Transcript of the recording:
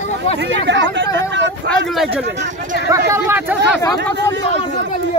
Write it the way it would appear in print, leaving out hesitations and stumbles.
आगि लागि गेलै। तकर बाद।